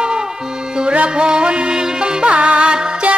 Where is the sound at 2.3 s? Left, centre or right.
Right.